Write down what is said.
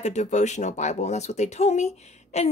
A devotional Bible, and that's what they told me. And